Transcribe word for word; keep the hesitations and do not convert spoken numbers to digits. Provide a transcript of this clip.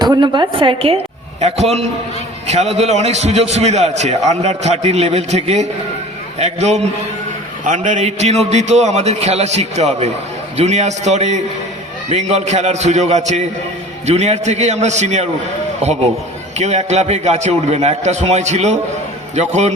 ধন্যবাদ স্যারকে। এখন খেলাধুলা অনেক সুযোগ সুবিধা আছে। Under thirteen level থেকে একদম আন্ডার এইটিন অবধি তো আমাদের খেলা শিখতে হবে। জুনিয়র স্তরে বেঙ্গল খেলার সুযোগ আছে। জুনিয়র থেকেই আমরা সিনিয়র হব। কেউ এক লাফে গাছে উঠবে না। একটা সময় ছিল যখন।